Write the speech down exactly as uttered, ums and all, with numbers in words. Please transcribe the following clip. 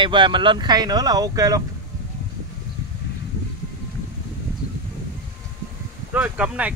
Về mình lên khay nữa là ok luôn. Rồi cụm này.